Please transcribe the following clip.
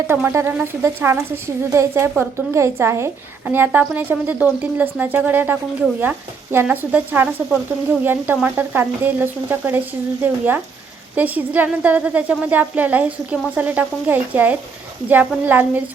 टमाटरांना सुद्धा छान असं शिजू द्यायचं आहे, परतून घ्यायचं आहे. आणि आता आपण याच्यामध्ये 2-3 लसणाच्या कड्या टाकून घेऊया. यांनासुद्धा छान असं परतून घेऊया आणि टमाटर, कांदे, लसूणच्या कड्या शिजू देऊया. ते शिजल्यानंतर आता त्याच्यामध्ये आपल्याला हे सुके मसाले टाकून घ्यायचे आहेत, जे आपण लाल मिर्च.